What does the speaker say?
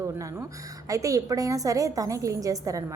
ఉన్నాను. అయితే ఎప్పుడైనా సరే తనే క్లీన్ చేస్తారనమాట.